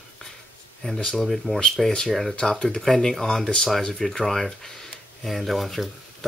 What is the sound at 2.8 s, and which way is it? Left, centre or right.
Speech, centre.